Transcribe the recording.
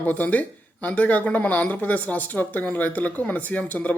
పోతుంది. అంతేకాకుండా మన ఆంధ్రప్రదేశ్ రాష్ట్ర వ్యాప్తంగా ఉన్న రైతులకు మన సీఎం చంద్రబాబు.